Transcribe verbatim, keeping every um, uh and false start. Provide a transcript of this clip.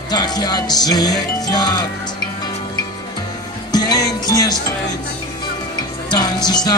Tak jak żyje kwiat. Pięknie żyć, tańczyć.